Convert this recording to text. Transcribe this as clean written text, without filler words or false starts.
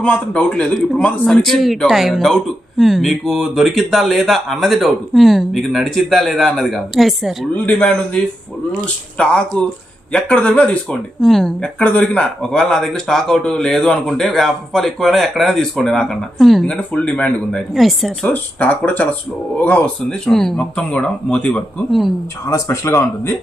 మాత్రం డౌట్ లేదు. ఇప్పుడు మాత్రం సరికే డౌట్, మీకు దొరికిద్దా లేదా అన్నది డౌట్, మీకు నడిచిద్దా లేదా అన్నది కాదు. Yes sir. Full demand ఉంది, ఫుల్ స్టాక్. ఎక్కడ దొరికినా తీసుకోండి. ఎక్కడ దొరికినా, ఒకవేళ నా దగ్గర స్టాక్ అవుట్ లేదు అనుకుంటే 50 రూపాయలు ఎక్కువైనా ఎక్కడైనా తీసుకోండి నాకన్నా, ఎందుకంటే ఫుల్ డిమాండ్ ఉంది item. Yes sir. So stock కూడా చాలా స్లోగా వస్తుంది చూడండి. మొత్తం కూడా మోతీ వర్క్ చాలా స్పెషల్ గా ఉంటుంది.